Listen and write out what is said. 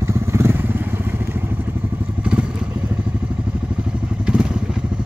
(no speech)